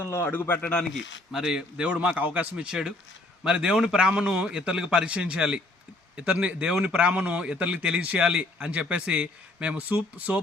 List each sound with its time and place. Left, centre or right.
0.0 s a man's voice: left
0.6 s speech: centre
0.9 s a man's voice: centre; by 10.4 s right